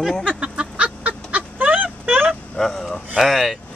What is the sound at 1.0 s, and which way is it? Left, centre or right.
Fowl, right.